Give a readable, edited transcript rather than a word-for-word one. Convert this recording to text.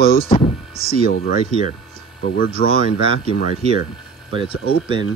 Closed, sealed right here, but we're drawing vacuum right here, but it's open.